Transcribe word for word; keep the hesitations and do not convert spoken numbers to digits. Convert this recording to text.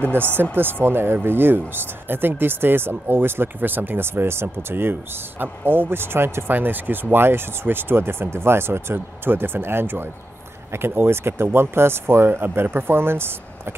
Been the simplest phone I ever used. I think these days I'm always looking for something that's very simple to use. I'm always trying to find an excuse why I should switch to a different device or to, to a different Android. I can always get the OnePlus for a better performance. I can